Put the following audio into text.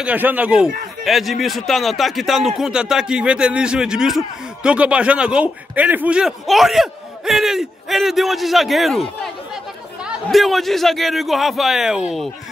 Já na gol. Edmilson tá no ataque, tá no contra-ataque, veteraníssimo Edmilson. Toca pra Jana gol. Ele fugiu. Olha! Ele deu uma de zagueiro. Deu uma de zagueiro, Igor Rafael.